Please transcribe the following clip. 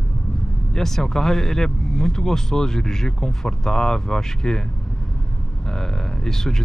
E assim, o carro ele é muito gostoso de dirigir, confortável. Acho que isso de